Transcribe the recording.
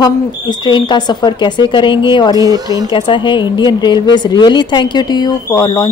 हम इस ट्रेन का सफ़र कैसे करेंगे और ये ट्रेन कैसा है। Indian Railways, really thank you to you for launch.